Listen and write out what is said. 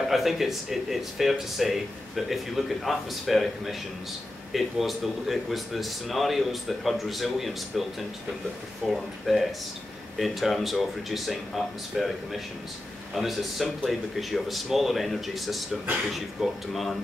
I think it's fair to say that if you look at atmospheric emissions, it was the scenarios that had resilience built into them that performed best in terms of reducing atmospheric emissions. And this is simply because you have a smaller energy system, because you've got demand.